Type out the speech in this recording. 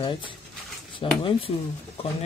Right, so I'm going to connect.